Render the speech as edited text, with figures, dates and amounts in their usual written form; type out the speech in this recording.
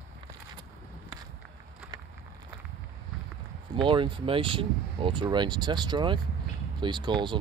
For more information or to arrange a test drive, please call us on